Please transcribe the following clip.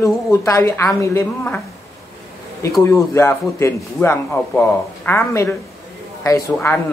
Utawi amile ma iku yuhzafu den buang apa amil haitsu.